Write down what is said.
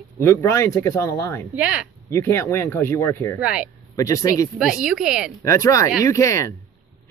Luke Bryan tickets on the line. Yeah. You can't win because you work here. Right. But just think if... But you can. That's right. Yeah. You can.